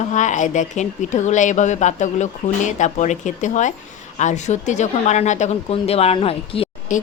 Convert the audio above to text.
হয়। আর দেখেন পিঠেগুলো এভাবে পাতাগুলো খুলে তারপরে খেতে হয়। আর সত্যি যখন বানানো হয় তখন কোন দিয়ে বানানো হয় কি। এই।